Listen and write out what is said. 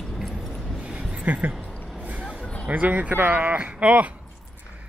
영정해라.